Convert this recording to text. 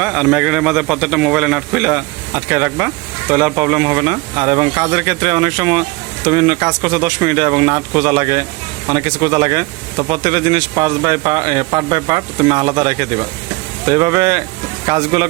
আর ম্যাগনেটের মধ্যে প্রত্যেকটা মোবাইলে নাট খুলে আটকায় রাখবা, তাহলে আর প্রবলেম হবে না। আর এবং কাজের ক্ষেত্রে অনেক সময় তুমি কাজ করছো 10 মিনিটে এবং নাট খোঁজা লাগে, অনেক কিছু খোঁজা লাগে, তো প্রত্যেকটা জিনিস part by part তুমি আলাদা রেখে দিবা। তো এইভাবে কাজগুলো।